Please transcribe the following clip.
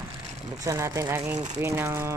Buksan natin aking pinang.